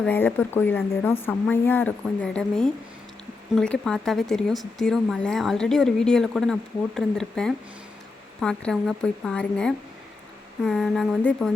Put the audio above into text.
வேலப்பர் கோயில் அந்த இடம் செம்மையாக இருக்கும். இந்த இடமே உங்களுக்கே பார்த்தாவே தெரியும், சுற்றிலும் மலை. ஆல்ரெடி ஒரு வீடியோவில் கூட நான் போட்டிருந்திருப்பேன், பார்க்குறவங்க போய் பாருங்கள். நாங்கள் வந்து இப்போ வந்து.